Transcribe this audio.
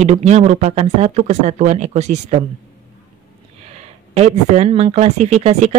Hidupnya merupakan satu kesatuan ekosistem. Eitzen mengklasifikasikan